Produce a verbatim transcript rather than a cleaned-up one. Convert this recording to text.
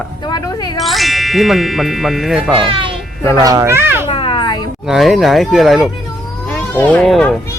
จะว่าดูสิจะว่า นี่มันมันมันนี่เปล่าละลาย สลาย ไหนไหนคืออะไรลูก โอ้